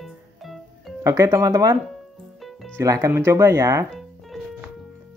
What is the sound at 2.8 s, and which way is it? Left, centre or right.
Speech, right.